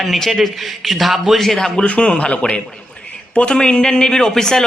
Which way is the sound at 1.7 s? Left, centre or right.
Left.